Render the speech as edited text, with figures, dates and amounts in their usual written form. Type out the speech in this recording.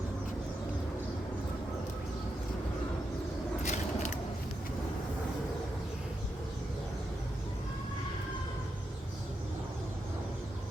(no speech)